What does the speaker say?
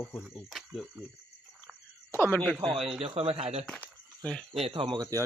คนอีกเยอะอยู่ ก็มัน นี่ท่อนี่เดี๋ยวค่อยมาถ่ายเด้อ นี่ท่อหม้อก๋วยเตี๋ยว